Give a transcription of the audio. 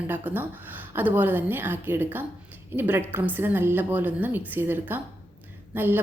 ഉണ്ടാക്കുന്നോ അതുപോലെ തന്നെ ആക്കിയെടുക്കാം. ഇനി ബ്രെഡ് ക്രംസിനെ നല്ലപോലെ ഒന്ന് മിക്സ് ചെയ്തെടുക്കാം. നല്ല.